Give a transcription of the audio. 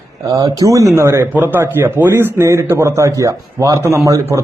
ക്യൂവിൽ നിന്നവരെ പുറത്താക്കിയ, പോലീസ് നേരിട്ട് പുറത്താക്കിയ വാർത്ത നമ്മൾ.